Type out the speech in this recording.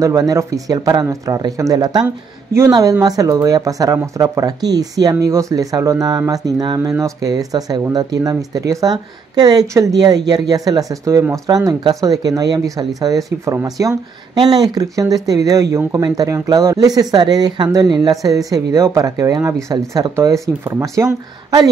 El banner oficial para nuestra región de Latam, y una vez más se los voy a pasar a mostrar por aquí. Y sí, amigos, les hablo nada más ni nada menos que esta segunda tienda misteriosa, que de hecho el día de ayer ya se las estuve mostrando. En caso de que no hayan visualizado esa información, en la descripción de este video y un comentario anclado les estaré dejando el enlace de ese video para que vayan a visualizar toda esa información. Al